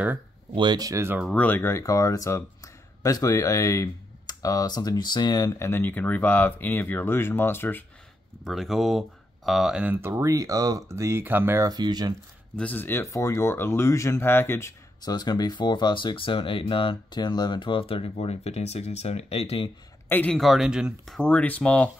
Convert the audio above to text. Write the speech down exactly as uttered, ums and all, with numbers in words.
Which is a really great card. It's a basically a uh, something you send, and then you can revive any of your illusion monsters. Really cool. Uh, and then three of the Chimera Fusion. This is it for your illusion package. So it's gonna be four, five, six, seven, eight, nine, ten, eleven, twelve, thirteen, fourteen, fifteen, sixteen, seventeen, eighteen. eighteen card engine, pretty small.